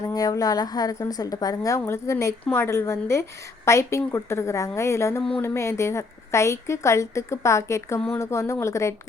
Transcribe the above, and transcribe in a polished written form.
எவ்வளோ அழகாக இருக்குன்னு சொல்லிட்டு பாருங்கள். உங்களுக்கு நெக் மாடல் வந்து பைப்பிங் கொடுத்துருக்குறாங்க. இதில் வந்து மூணுமே இது கைக்கு, கழுத்துக்கு, பாக்கெட்டுக்கு மூணுக்கும் வந்து உங்களுக்கு ரெட்.